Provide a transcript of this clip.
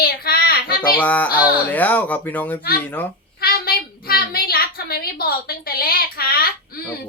ค่ะ ถ้าไม่ ก็ว่าเอาแล้วครับพี่น้อง FC เนาะ ถ้าไม่รับทำไมไม่บอกตั้งแต่แรกคะ ครับ